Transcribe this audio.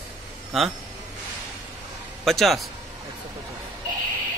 हाँ, 50।